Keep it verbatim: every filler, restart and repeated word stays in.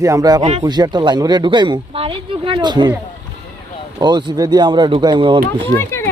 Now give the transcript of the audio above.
আমরা এখন কুশিয়ারটা লাইন করে ঢুকাইমু। ও সিপে দিয়ে আমরা ঢুকাইমু এখন কুশিয়ার।